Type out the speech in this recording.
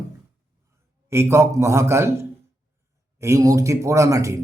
একক মহাকাল, এই মূর্তি পোড়ামাটির।